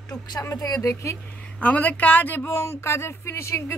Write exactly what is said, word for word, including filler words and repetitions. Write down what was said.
একটু সামনে থেকে দেখি আমাদের কাজ এবং কাজের ফিনিশিং।